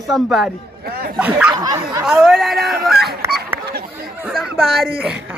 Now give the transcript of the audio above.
Somebody. Somebody.